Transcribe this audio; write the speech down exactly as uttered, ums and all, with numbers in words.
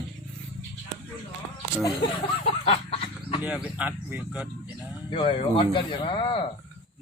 เนี่ยไปอัดเวียเกิดอย่างนะ เดี๋ยวอันกันอย่างนะ.